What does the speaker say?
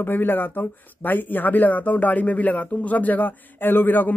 पे भी लगाता हूँ भाई, यहाँ भी लगाता हूँ, दाढ़ी में भी लगाता हूँ, सब जगह एलोवेरा को।